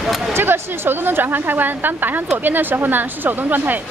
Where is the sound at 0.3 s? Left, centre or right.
Right.